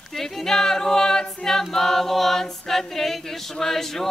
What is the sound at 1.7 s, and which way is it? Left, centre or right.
A capella, centre.